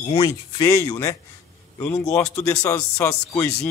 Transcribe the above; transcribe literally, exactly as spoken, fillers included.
Ruim, feio, né? Eu não gosto dessas essas coisinhas.